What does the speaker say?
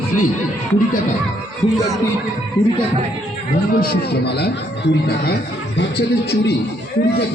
Clip 20 টাকা, ফুলদার টিপ 20 টাকা, মঙ্গলসূত্রমালা 20 টাকা, বাচ্চাদের চুড়ি 20 টাকা।